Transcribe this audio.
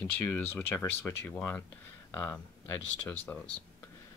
Can choose whichever switch you want. I just chose those.